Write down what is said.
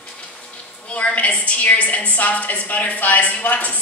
Warm as tears and soft as butterflies, you ought to